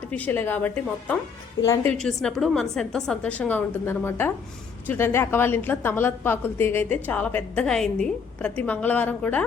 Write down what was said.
ఆర్టిఫిషియలే కాబట్టి మొత్తం ఇలాంటివి చూసినప్పుడు మనసు ఎంతో సంతోషంగా ఉంటుందన్నమాట. చూడండి, అక్క వాళ్ళ ఇంట్లో తమలపాకుల తీగ అయితే చాలా పెద్దగా అయింది. ప్రతి మంగళవారం కూడా.